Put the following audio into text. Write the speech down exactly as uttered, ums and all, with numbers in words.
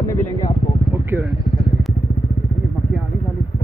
में मिलेंगे आपको। ओके। ये मक्खियाँ आ गई साली।